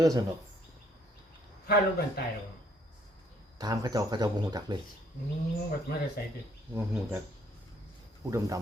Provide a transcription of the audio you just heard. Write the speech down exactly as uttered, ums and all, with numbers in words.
อซั่นดอก ค่ารถมันตายแล้ว ถามเขาเจ้าเขาเจ้าบ่ฮู้จักเลย อืมมันมาแต่ใส่ติ บ่ฮู้จักผู้ดำๆ